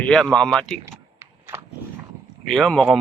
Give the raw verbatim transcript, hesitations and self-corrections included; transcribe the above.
Yan, mga kamatik. Yan, mukhang.